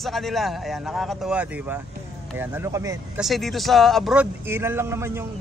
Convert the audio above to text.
Sa kanila. Ayan, nakakatuwa, di ba? Ayan, ano kami? Kasi dito sa abroad, ilan lang naman yung